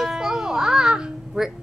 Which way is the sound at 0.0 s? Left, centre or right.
Centre.